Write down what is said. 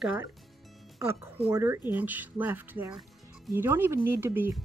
Got a 1/4 inch left there. You don't even need to be